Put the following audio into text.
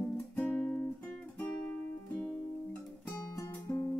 (no speech)